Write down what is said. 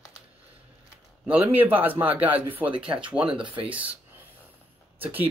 Now let me advise my guys before they catch one in the face to keep